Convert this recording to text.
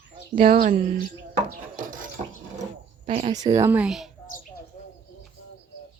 เดี๋ยวไปเอาซื้อเอาใหม่